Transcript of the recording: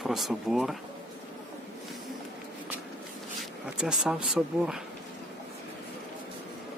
Про собор. А це сам собор.